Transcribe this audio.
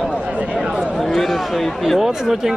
Не вірю, що і піде. Коцнутенько.